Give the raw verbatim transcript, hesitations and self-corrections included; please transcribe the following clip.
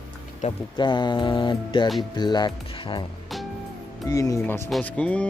Kita buka dari belakang. Ini mas bosku.